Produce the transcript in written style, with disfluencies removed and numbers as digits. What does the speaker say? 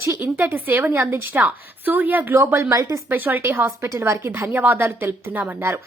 ఇంతటి సేవని అందించిన సూర్య global multi speciality hospital వారికి ధన్యవాదాలు తెలుపుతున్నామన్నారు.